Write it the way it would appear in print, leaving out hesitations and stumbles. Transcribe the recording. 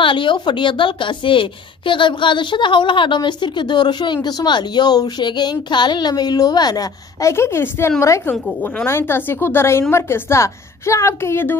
Soomaaliya u fadhiya dalkaasi ka qayb qaadashada howlaha dhamaystirka doorashooyinka Soomaaliya, oo uu sheegay in kaalin lama iloobaan ay ka geysteen Maraykanku. Wuxuuna intaasi ku daray in mar kasta shacabka iyo.